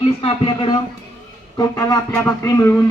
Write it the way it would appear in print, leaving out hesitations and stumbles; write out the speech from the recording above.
At least आपल्याकडं पोटाला आपल्या भाकरी मिळवून.